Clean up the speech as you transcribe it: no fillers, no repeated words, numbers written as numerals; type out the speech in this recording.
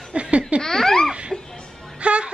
Ha.